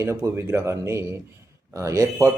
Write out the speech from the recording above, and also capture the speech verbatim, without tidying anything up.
ఇనుపు విగ్రహాన్ని ఏర్పాటు.